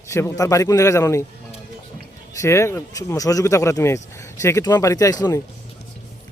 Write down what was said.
সে তার বাড়ি কোন জায়গায় জানো নি? সে সহযোগিতা করা তুমি আইস। সে কি তোমার বাড়িতে আইসলো নি?